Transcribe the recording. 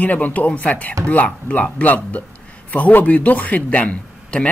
هنا بنطقهم فتح، بلا بلا blood، فهو بيضخ الدم، تمام.